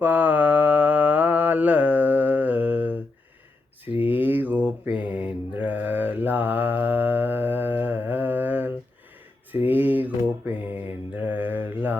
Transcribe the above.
Shri Gopendra Lal, Shri Gopendra Lal.